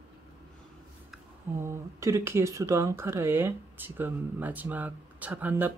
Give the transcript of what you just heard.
튀르키예 수도 앙카라에 지금 마지막 차 반납.